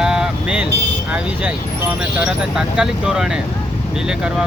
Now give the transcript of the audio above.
મેલ આવી જાય તો અમે તરત જ તાત્કાલિક ધોરણે ડિલે કરવા.